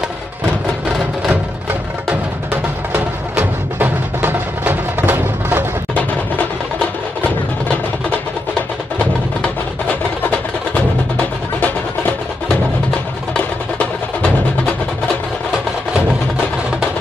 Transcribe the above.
(no speech)